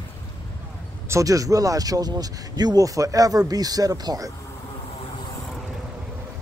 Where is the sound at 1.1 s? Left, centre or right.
Right.